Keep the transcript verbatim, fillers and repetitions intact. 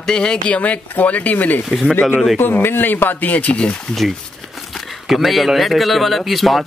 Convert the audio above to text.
हैं कि हमें क्वालिटी मिले, इसमें कलर देख उनको मिल नहीं पाती हैं चीजें। जी, कितने मैं ये रेड कलर वाला पीस।